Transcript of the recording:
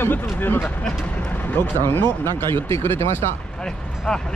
ロックさんも何か言ってくれてました。